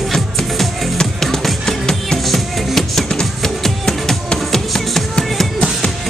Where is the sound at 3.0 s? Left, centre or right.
Centre.